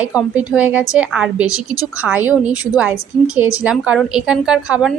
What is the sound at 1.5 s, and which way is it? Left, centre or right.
Speech, centre.